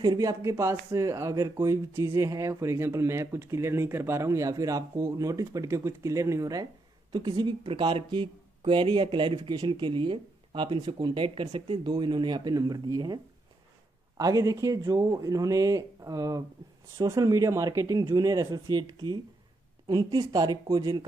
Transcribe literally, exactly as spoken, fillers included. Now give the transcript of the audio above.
फिर भी आपके पास अगर कोई भी चीज़ें हैं, फॉर एग्जांपल मैं कुछ क्लियर नहीं कर पा रहा हूँ या फिर आपको नोटिस पढ़ के कुछ क्लियर नहीं हो रहा है, तो किसी भी प्रकार की क्वेरी या क्लैरिफिकेशन के लिए आप इनसे कॉन्टैक्ट कर सकते हैं। दो इन्होंने यहाँ पे नंबर दिए हैं। आगे देखिए, जो इन्होंने social media marketing junior associate की उनतीस तारीख को जिनका।